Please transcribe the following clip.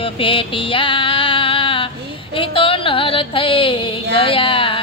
ભેટિયા, એ તો નર થઈ ગયા.